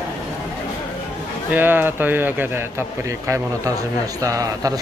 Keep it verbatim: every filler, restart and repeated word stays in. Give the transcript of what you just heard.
いやー、というわけでたっぷり買い物楽しみました。楽し